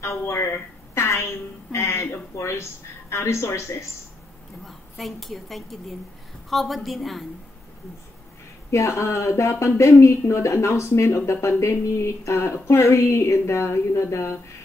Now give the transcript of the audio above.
Our time and of course, resources. Wow. Thank you. Thank you, Dean. How about Dean Ann? Yeah, the pandemic, no, the announcement of the pandemic occurring and the